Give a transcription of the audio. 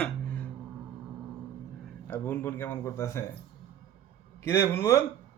আর বুনবুন কেমন করতেছে? কিরে বুনবুন?